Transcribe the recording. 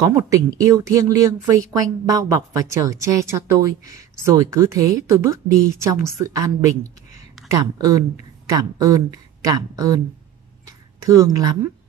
Có một tình yêu thiêng liêng vây quanh bao bọc và chở che cho tôi. Rồi cứ thế tôi bước đi trong sự an bình. Cảm ơn, cảm ơn, cảm ơn. Thương lắm.